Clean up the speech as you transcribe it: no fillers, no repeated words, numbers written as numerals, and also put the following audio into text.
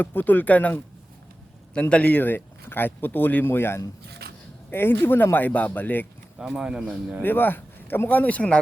Putol ka ng daliri, kahit putulin mo yan, eh hindi mo na maibabalik. Tama naman yan. Di ba? Kamukha nung isang.